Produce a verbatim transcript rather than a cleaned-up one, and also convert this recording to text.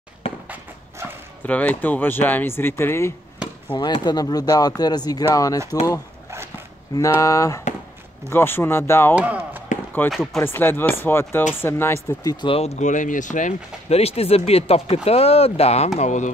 Здравейте, уважаеми зрители! В момента наблюдавате разиграването на Гошо Надал, който преследва своята осемнайсета титла от големия шлем. Дали ще забие топката? Да, много добре.